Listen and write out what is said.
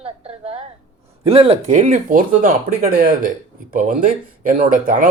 அற்றதா? இல்லை இல்லை, கேள்வி பொறுத்து தான், அப்படி கிடையாது. இப்போ வந்து என்னோட கணவர்.